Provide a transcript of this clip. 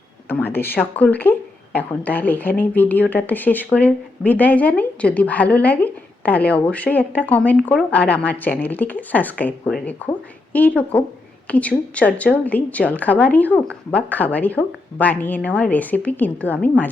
তোমাদের সকলকে এখন তাহলে এখানেই ভিডিওটাতে শেষ করে বিদায় জানাই। যদি ভালো লাগে তাহলে অবশ্যই একটা কমেন্ট করো আর আমার চ্যানেলটিকে সাবস্ক্রাইব করে রেখো। এইরকম কিছু চটজলদি জলখাবারই হোক বা খাবারই হোক বানিয়ে নেওয়ার রেসিপি কিন্তু আমি মাঝে।